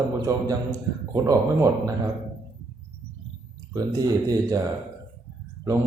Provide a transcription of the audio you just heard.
ท่านผู้ชมยังขนออกไม่หมดนะครับ พื้นที่ที่จะ ลง